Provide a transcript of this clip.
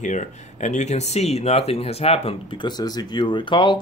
Here, and you can see nothing has happened because, as if you recall,